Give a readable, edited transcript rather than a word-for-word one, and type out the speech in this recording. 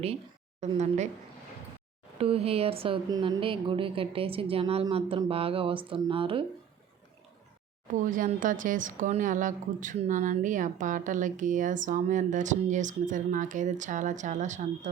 ఉందండి. 2 ఇయర్స్ అవుతుందండి గుడి కట్టేసి. జనాలు మాత్రం బాగా వస్తున్నారు. పూజ అంతా చేసుకొని అలా కూర్చున్నానండి. ఆ పాటలకి ఆ స్వామి దర్శనం చేసుకునేసరికి నాకైతే చాలా చాలా సంతోషం.